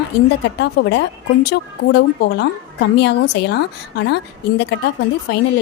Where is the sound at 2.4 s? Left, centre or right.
Left.